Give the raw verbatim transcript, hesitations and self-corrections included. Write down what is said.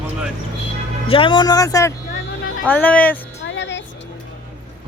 Joy Mohun Bagan sir, all the best. All the best.